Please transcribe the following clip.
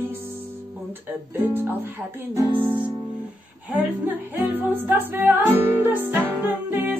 Peace und a bit of happiness. Hilf uns, dass wir understanden.